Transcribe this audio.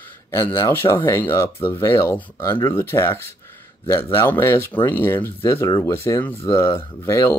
And thou shalt hang up the veil under the tacks, that thou mayest bring in thither within the veil.